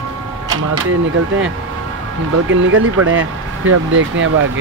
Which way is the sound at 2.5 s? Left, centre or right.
Right.